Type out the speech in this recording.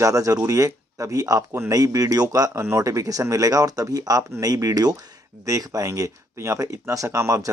ज़्यादा ज़रूरी है, तभी आपको नई वीडियो का नोटिफिकेशन मिलेगा और तभी आप नई वीडियो देख पाएंगे। तो यहाँ पे इतना सा काम आप।